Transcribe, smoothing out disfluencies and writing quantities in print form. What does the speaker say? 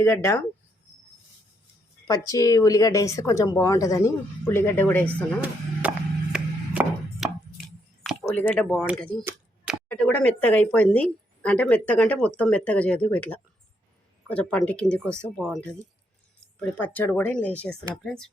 ఉల్లిగడ్డ, పచ్చి ఉల్లిగడ్డ వేస్తే కొంచెం బాగుంటుందని ఉల్లిగడ్డ కూడా వేస్తున్నా. ఉల్లిగడ్డ బాగుంటుంది. ఉల్లిగడ్డ కూడా మెత్తగా అయిపోయింది. అంటే మెత్తగా అంటే మొత్తం మెత్తగా చేయదు, ఇట్లా కొంచెం పంట కిందికి వస్తే బాగుంటుంది. ఇప్పుడు పచ్చడి కూడా ఇలా వేసేస్తున్నా ఫ్రెండ్స్.